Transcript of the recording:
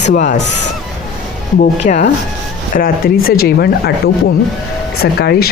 वास. बोक्या रात्रीचं जेवण आटोपून सकाळी.